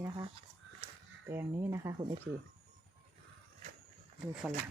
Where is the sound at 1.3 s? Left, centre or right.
Centre.